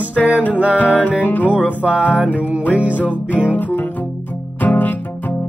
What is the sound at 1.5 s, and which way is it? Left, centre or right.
Music, right.